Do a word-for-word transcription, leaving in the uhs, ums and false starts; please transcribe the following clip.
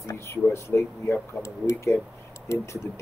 East U S late in the upcoming weekend into the